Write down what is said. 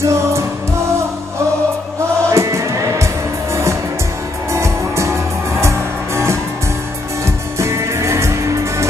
Oh, oh, oh.